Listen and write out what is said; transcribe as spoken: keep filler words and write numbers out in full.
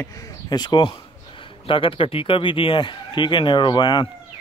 इसको ताकत का टीका भी दिया है, ठीक है, न्यूरोबियन।